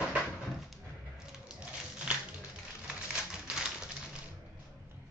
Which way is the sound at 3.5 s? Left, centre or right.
Centre.